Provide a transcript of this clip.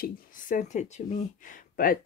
She sent it to me, but